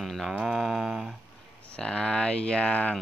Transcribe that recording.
ၼေႃ Sayang.